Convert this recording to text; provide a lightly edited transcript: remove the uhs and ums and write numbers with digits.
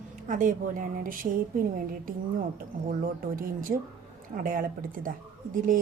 അതേപോലെ തന്നെ ഒരു ഷേപ്പിന് വേണ്ടിയിട്ട് ഇങ്ങോട്ട് മുകളിലോട്ട് 1 ഇഞ്ച് അടയാളപ്പെടുത്തിയതാ. ഇതിലേ.